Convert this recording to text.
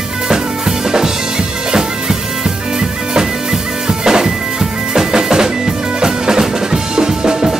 (no speech)